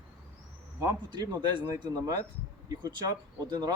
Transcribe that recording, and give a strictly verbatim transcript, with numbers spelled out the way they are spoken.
Вам потрібно десь знайти намет і хоча б один раз.